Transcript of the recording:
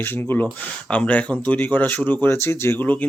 মেশিনগুলো আমরা এখন তৈরি করা শুরু করেছি, যেগুলো।